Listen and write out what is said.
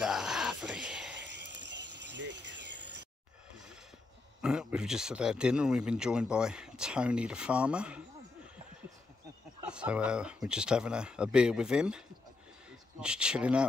Lovely. We've just had our dinner and we've been joined by Tony the farmer. So we're just having a beer with him. Just chilling out.